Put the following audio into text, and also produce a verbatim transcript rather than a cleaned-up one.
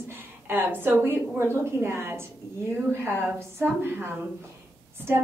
Um, so we were looking at, you have somehow stepped